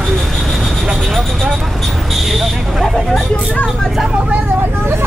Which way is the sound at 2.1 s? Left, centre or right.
Centre.